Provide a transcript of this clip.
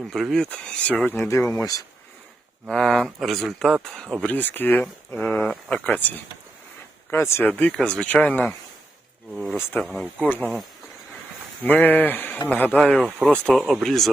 Всім привіт! Сьогодні дивимось на результат обрізки акацій. Акація дика, звичайна, росте вона у кожного. Ми, нагадаю, просто обрізали.